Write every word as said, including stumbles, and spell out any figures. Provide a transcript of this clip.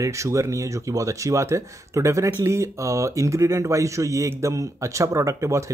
Sugar नहीं है, जो कि बहुत अच्छी बात है। तो definitely ingredient wise जो ये एकदम अच्छा प्रोडक्ट है, बहुत।